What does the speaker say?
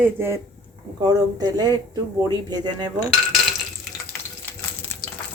এই যে গরম তেলে একটু বড়ি ভেজে নেব।